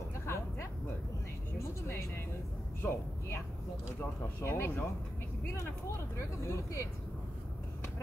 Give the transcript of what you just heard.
Dat gaat niet, hè? Nee. Nee, dus je moet hem meenemen. Zo. Ja. Dat gaat zo, En ja. met je billen naar voren drukken bedoel ik dit.